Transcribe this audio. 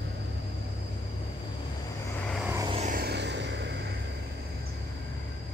(no speech)